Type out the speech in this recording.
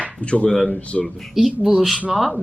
Bu çok önemli bir sorudur. İlk buluşma.